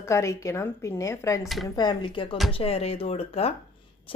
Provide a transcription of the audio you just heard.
അറിയിക്കണം. പിന്നെ ഫ്രണ്ട്സിനും ഫാമിലിക്കൊക്കെ ഒന്ന് ഷെയർ ചെയ്ത് കൊടുക്കുക.